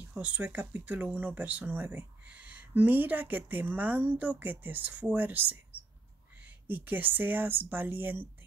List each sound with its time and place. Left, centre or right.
0.1 s speech: centre